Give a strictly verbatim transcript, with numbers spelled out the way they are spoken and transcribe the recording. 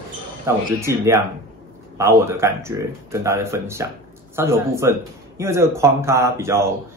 但我就尽量把我的感觉跟大家分享。杀球部分，因为这个框它比较。